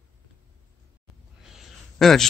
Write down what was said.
And I just